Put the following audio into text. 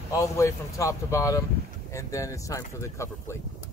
All the way from top to bottom, and then it's time for the cover plate.